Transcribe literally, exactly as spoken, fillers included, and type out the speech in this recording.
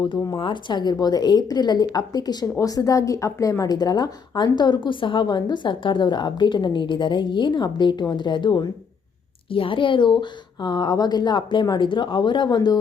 March ಆಗಿರ್ಬೋದು, ಏಪ್ರಿಲಲ್ಲಿ application ಹೊಸದಾಗಿ apply ಮಾಡಿದ್ರಲ್ಲ, ಅಂಥವ್ರಿಗೂ ಸಹ ಒಂದು ಸರ್ಕಾರದವರು ಅಪ್ಡೇಟನ್ನು ನೀಡಿದ್ದಾರೆ. ಏನು ಅಪ್ಡೇಟು ಅಂದರೆ, ಅದು ಯಾರ್ಯಾರು ಅವಾಗೆಲ್ಲ ಅಪ್ಲೈ ಮಾಡಿದ್ರು ಅವರ ಒಂದು.